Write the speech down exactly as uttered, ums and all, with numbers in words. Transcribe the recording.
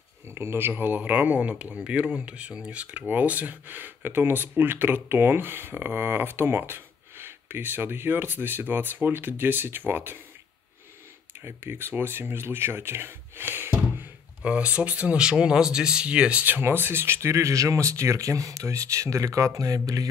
Тут даже голограмма, он опломбирован, то есть он не вскрывался. Это у нас ультратон, автомат. пятьдесят герц, двести двадцать вольт, десять ватт. ай пи икс восемь излучатель. Собственно, что у нас здесь есть? У нас есть четыре режима стирки, то есть деликатное белье.